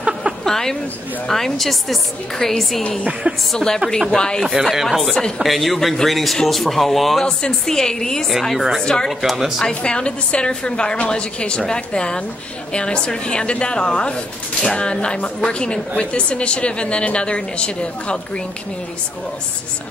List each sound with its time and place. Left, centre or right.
0.5 s a woman's voice: centre
3.0 s a woman's voice: right
3.5 s a woman's voice: centre
4.4 s speech: centre
5.4 s speech: centre
7.2 s a woman's voice: centre
8.5 s speech: centre
8.8 s a woman's voice: centre
9.2 s speech: centre
9.7 s a woman's voice: left